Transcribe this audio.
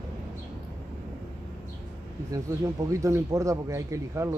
Si se ensucia un poquito no importa porque hay que lijarlo.